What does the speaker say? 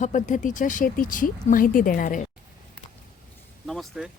पद्धतीच्या शेतीची माहिती देणार आहे. नमस्ते.